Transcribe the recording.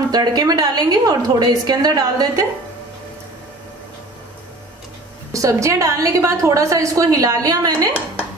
तड़के में डालेंगे और थोड़े इसके अंदर डाल देते हैं। सब्जियां डालने के बाद थोड़ा सा इसको हिला लिया मैंने।